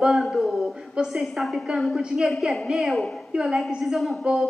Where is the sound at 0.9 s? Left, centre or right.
Centre.